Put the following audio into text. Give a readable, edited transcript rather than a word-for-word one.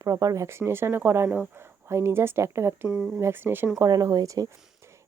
Proper ভ্যাকসিনেশানও করানো হয়নি, just একটা ভ্যাকসিনেশন করানো হয়েছে।